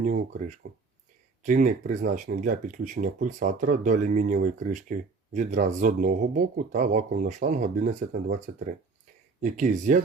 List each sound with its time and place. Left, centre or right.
0.0 s speech: right